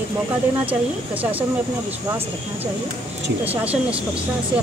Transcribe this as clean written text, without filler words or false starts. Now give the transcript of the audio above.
एक मौका देना चाहिए, प्रशासन में अपना विश्वास रखना चाहिए, प्रशासन निष्पक्षता से।